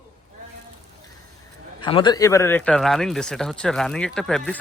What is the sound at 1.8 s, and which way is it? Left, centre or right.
Speech, centre.